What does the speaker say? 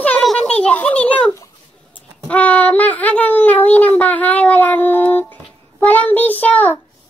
Sa magbantay dyan. Hindi, no. Maagang nauwi ng bahay, walang bisyo.